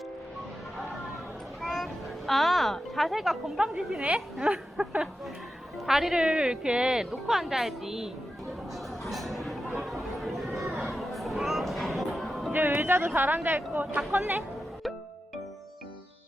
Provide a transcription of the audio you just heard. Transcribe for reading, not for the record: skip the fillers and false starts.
아, 자세가 건방지시네. 다리를 이렇게 놓고 앉아야지. 이제 의자도 잘 앉아있고 다 컸네.